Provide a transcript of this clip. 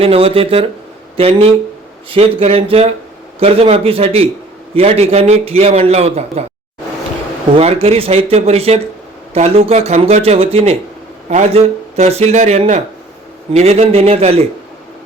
नव्हते, तर त्यांनी शेतकऱ्यांच्या कर्जमाफीसाठी या ठिकाणी ठिय्या मांडला होता. वारकरी साहित्य परिषद तालुका खामगावच्या वतीने आज तहसीलदार यांना निवेदन देण्यात आले.